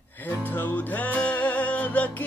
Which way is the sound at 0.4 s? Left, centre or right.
Left.